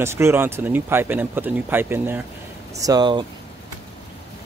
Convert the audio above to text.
Screw it onto the new pipe and then put the new pipe in there. So.